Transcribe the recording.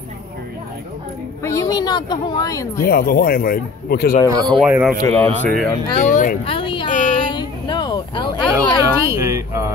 But you mean not the Hawaiian laid? Yeah, the Hawaiian laid. Because I have a Hawaiian outfit on, see, I'm getting laid. L-E-I. No, L-A-I-D.